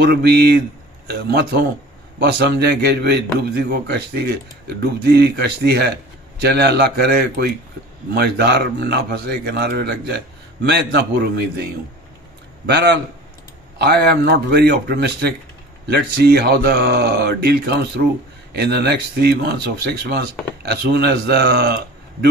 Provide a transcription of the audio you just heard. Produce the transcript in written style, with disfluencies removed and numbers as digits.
उम्मीद मत हो, बस समझें कि भाई डूबती हुई कश्ती है, चले अल्लाह करे कोई मझधार में ना फंसे, किनारे में लग जाए। मैं इतना पुर उम्मीद नहीं हूँ। बहरहाल, I am not very optimistic. Let's see how the deal comes through in the next 3 months or 6 months, as soon as the